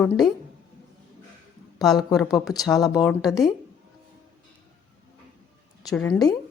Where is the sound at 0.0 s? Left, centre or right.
Centre.